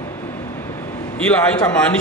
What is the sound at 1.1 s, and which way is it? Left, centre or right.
Speech, centre.